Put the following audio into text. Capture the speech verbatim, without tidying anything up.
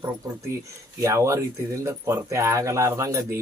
ಪ್ರಕೃತಿ ಯಾವ ರೀತಿಯಿಂದ ಕೊರತೆ ಆಗಲಾರ್ದಂಗೆ. ದೇವಿ.